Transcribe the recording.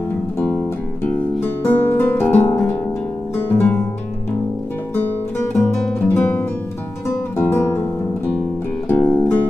(no speech)